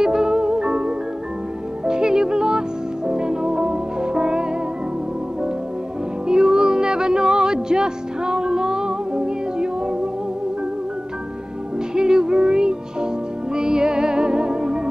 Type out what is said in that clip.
Blue till you've lost an old friend. You'll never know just how long is your road till you've reached the end.